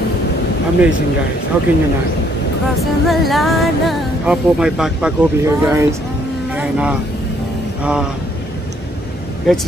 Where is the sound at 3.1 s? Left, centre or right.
Centre.